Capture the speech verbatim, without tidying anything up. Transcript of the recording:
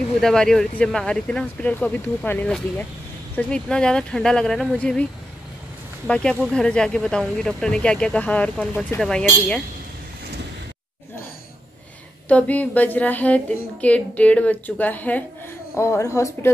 बूंदाबांदी हो रही थी जब मैं आ रही थी ना हॉस्पिटल को, अभी धूप आने लग गई है। सच में इतना ज़्यादा ठंडा लग रहा है ना मुझे भी। बाकी आपको घर जाके बताऊंगी डॉक्टर ने क्या क्या कहा और कौन कौन सी दवाइयाँ दी हैं। तो अभी बज रहा है दिन के डेढ़ बज चुका है और हॉस्पिटल।